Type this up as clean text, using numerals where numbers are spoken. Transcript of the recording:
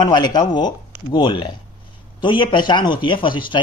वाले का वो गोल है। तो ये पहचान होती है फर्स्ट।